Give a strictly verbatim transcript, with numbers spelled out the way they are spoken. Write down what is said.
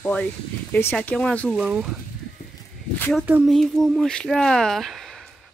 Olha, esse aqui é um azulão. Eu também vou mostrar.